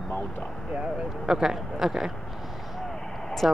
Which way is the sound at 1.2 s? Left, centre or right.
Centre.